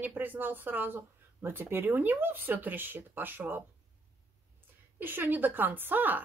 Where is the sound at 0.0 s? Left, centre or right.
Right.